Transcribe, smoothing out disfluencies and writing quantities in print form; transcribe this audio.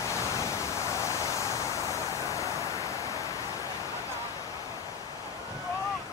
(no speech)